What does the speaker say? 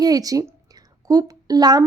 घ्यायची. खूप लांब.